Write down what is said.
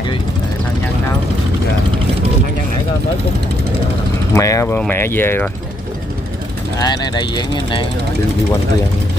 Thân nhân đâu? Thân nhân nãy mới cúng. Mẹ về rồi. Ai đây đại diện như này? Đi quanh kia.